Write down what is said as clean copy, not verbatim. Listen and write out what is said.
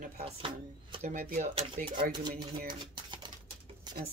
To pass on. There might be a big argument here. And